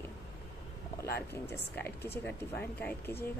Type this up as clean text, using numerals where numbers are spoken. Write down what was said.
All archangels guide कीजिएगा, divine guide कीजिएगा।